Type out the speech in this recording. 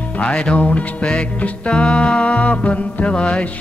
I don't expect to stop until I